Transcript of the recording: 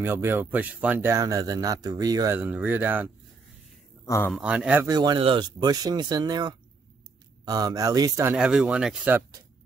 You'll be able to push front down as in not the rear, as in the rear down. On every one of those bushings in there, at least on every one except